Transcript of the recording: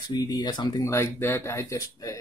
XVD or something like that. I just